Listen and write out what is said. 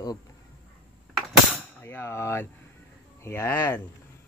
Loob. Ayan. Ayan.